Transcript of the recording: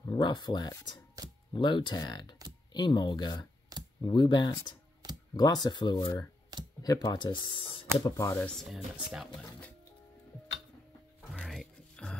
Rufflet, Lotad, Emolga, Woobat, Gossifleur, Hippopotas, and Stoutland. All right.